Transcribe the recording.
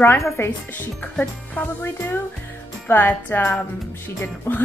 Drawing her face, she could probably do, but she didn't want